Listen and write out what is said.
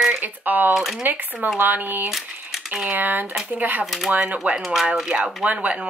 It's all NYX, Milani, and I think I have one Wet n Wild. Yeah, one Wet n